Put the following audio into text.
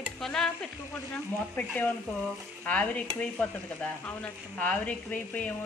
పెట్టుకోవాలా పెట్టుకోకూడదా? మూత పెట్టావనుకో ఆవిరి ఎక్కువైపోతుంది కదా. అవునత్తమ్మ. ఆవిరి ఎక్కువైపోయి ఏమో.